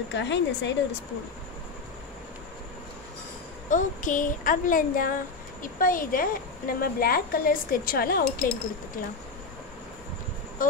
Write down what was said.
அதுக்காக இந்த சைடு ஒரு ஸ்பூன். ஓகே, அவ்வளோதான். இப்போ இதை நம்ம பிளாக் கலர் ஸ்கெட்சால் அவுட்லைன் கொடுத்துக்கலாம்.